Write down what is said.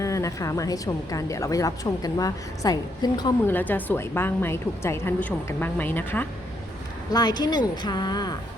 นะคะ มาให้ชมกันเดี๋ยวเราไปรับชมกันว่าใส่ขึ้นข้อมือแล้วจะสวยบ้างไหมถูกใจท่านผู้ชมกันบ้างไหมนะคะ ลายที่ 1 ค่ะ